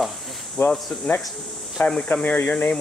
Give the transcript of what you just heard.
Well, next time we come here, your name